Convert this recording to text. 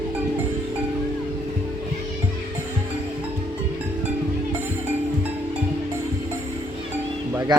बघा.